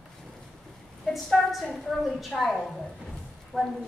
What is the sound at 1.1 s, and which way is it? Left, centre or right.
A woman's voice, centre.